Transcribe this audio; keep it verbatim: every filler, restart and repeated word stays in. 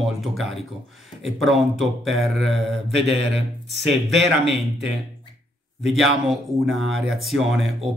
Molto carico e pronto per vedere se veramente vediamo una reazione.